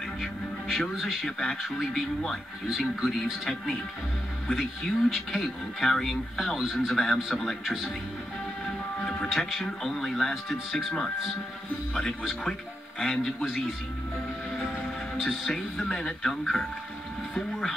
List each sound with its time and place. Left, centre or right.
0.2 s speech: centre
4.5 s speech: centre
9.0 s speech: centre
15.2 s speech: centre